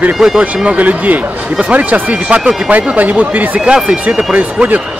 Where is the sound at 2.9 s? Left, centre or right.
Right.